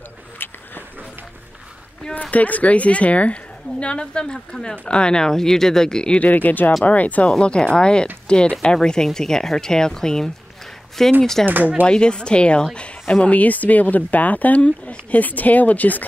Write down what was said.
Fix Gracie's hair. None of them have come out. I know. You did a good job. All right, so look, I did everything to get her tail clean. Finn used to have the whitest tail, and when we used to be able to bath him, his tail would just